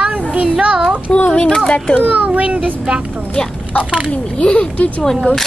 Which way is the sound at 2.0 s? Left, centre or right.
Right.